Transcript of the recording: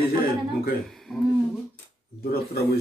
মুখে দূরত্ব।